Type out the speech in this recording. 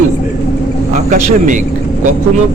আকাশে মেঘ, কখনো।